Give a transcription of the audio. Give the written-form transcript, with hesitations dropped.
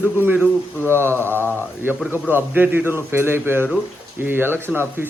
ఎందుకు మీరు ఎప్పటికప్పుడు అప్డేట్ ఇవ్వడంలో ఫెయిల్ అయిపోయారు? ఈ ఎలక్షన్.